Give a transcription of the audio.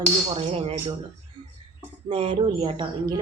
ഇനി കുറേ കഴിഞ്ഞാൽ ഇടുള്ളൂ. നേരവും ഇല്ല കേട്ടോ. എങ്കിലും.